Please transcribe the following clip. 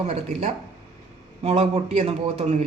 വരത്തില്ല, മുളക് പൊട്ടിയൊന്നും പോകത്തൊന്നുമില്ല.